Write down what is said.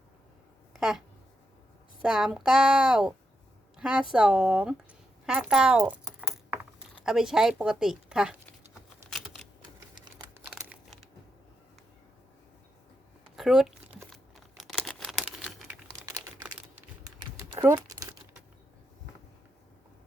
ค่ะ39 52 59เอาไปใช้ปกติค่ะ ครุฑ ครุฑ